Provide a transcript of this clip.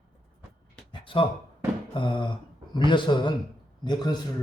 그래서 물엿은 4큰술을.